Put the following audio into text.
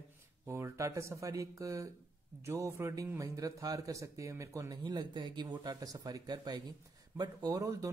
और टाटा सफारी एक जो ऑफ रोडिंग महिंद्रा थार कर सकती है, मेरे को नहीं लगता है कि वो टाटा सफारी कर पाएगी। बट ओवरऑल दोनों।